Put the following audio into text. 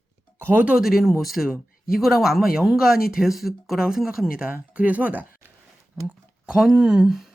걷어들이는 모습, 이거랑 아마 연관이 됐을 거라고 생각합니다. 그래서 건.